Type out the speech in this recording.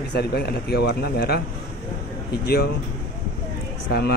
Bisa dibilang ada tiga warna, merah, hijau, sama.